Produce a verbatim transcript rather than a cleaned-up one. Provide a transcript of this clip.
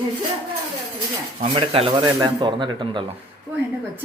മമ്മിയുടെ കലവറയെല്ലാം തുറന്നിട്ടിട്ടുണ്ടല്ലോ. ഓ, എന്റെ കൊച്ച.